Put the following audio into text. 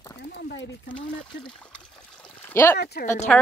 Come on, baby. Come on up to the... Yep, a turtle.